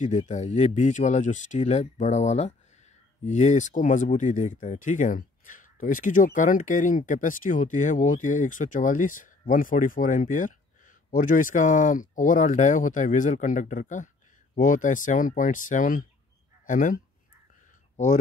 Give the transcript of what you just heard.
देता है। ये बीच वाला जो स्टील है बड़ा वाला, ये इसको मजबूती देखता है, ठीक है। तो इसकी जो current carrying capacity होती है वो होती है 144 144 एम्पियर। और जो इसका ओवरऑल डाया होता है वेजल कंडक्टर का वो होता है 7.7 mm। और।